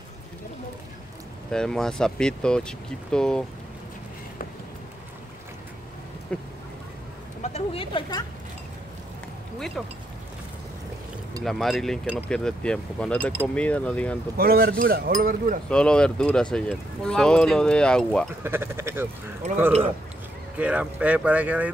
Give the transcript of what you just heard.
Tenemos a Zapito chiquito. Tómate el juguito, ahí está. Juguito. Y la Marilyn que no pierde tiempo. Cuando es de comida no digan dos veces. Solo verdura, solo verdura. Solo verdura se llena. Solo de agua. Solo verdura. Que eran para que era.